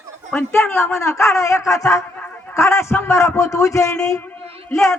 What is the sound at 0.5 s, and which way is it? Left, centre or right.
A man's voice, left.